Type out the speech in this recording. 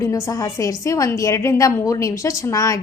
ಸಹ ಸೇರಿಸಿ ಒಂದು 2ರಿಂದ 3 ನಿಮಿಷ ಚೆನ್ನಾಗಿ.